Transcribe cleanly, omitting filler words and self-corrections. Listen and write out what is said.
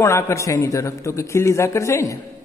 કોણ આકર્ષાય એની તરફ? તો કે ખીલી જ આકર્ષાય ને.